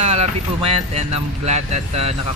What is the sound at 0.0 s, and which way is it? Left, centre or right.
Speech, centre.